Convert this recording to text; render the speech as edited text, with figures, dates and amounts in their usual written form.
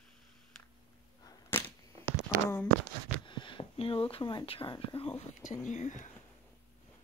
I need to look for my charger. Hopefully it's in here.